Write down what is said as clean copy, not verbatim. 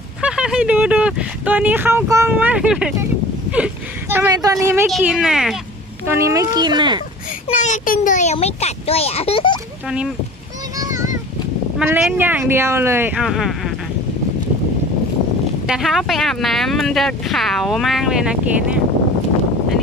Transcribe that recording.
ดูดูตัวนี้เข้ากล้องมากเลย ทำไมตัวนี้ไม่กินน่ะ ตัวนี้ไม่กินน่ะ น่ารักจังเลยยังไม่กัดด้วยอ่ะ ตัวนี้ มันเล่นอย่างเดียวเลยอ่า แต่ถ้าเอาไปอาบน้ำมันจะขาวมากเลยนะเกสเนี่ย